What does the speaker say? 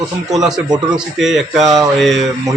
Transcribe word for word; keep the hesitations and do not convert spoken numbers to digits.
প্রথম কল আছে বটরসিতে একটা এ, মহিলা।